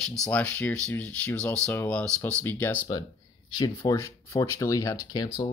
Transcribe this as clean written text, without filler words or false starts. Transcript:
Last year, she was also supposed to be guest, but she unfortunately had to cancel.